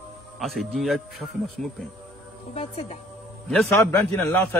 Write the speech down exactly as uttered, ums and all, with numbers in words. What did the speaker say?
Asɛ din atwa fam asom pɛn. Wobɛte da. Nyɛ saa aberanteɛ na last.